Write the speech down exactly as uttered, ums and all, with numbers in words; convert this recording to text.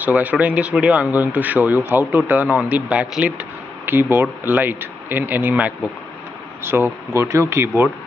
So guys, today in this video I'm going to show you how to turn on the backlit keyboard light in any MacBook. So go to your keyboard.